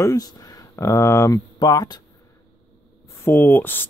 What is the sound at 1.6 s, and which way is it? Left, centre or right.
Speech, left.